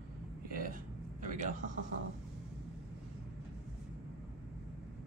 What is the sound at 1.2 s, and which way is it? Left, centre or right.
Speech, right.